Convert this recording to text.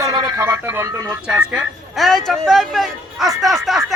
ভাবে খাবারটা বন্টন হচ্ছে আজকে। এই আস্তে আস্তে আস্তে।